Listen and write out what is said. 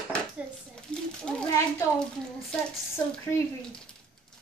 The 70 plus. Ragdoll ghouls, that's so creepy.